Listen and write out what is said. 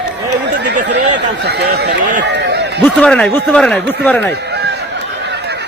বুঝতে পারে নাই, বুঝতে পারে নাই, বুঝতে পারে নাই।